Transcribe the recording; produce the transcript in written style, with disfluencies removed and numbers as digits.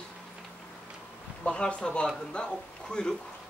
Bahar sabahında o kuyruk.